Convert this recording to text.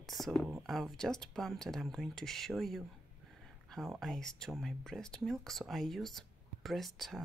So I've just pumped and I'm going to show you how I store my breast milk. So I use breast